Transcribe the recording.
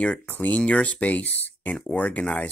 Clean your space and organize.